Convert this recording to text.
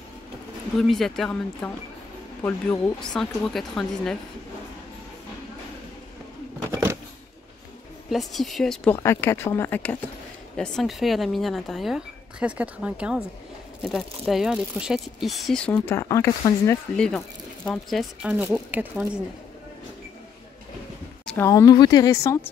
Brumisateur en même temps pour le bureau, 5,99 €. Plastifieuse pour A4, format A4. Il y a 5 feuilles à laminer à l'intérieur, 13,95 €. Et d'ailleurs, les pochettes ici sont à 1,99 € les 20. 20 pièces, 1,99 €. Alors en nouveauté récente,